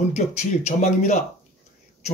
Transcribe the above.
본격 주일 전망입니다.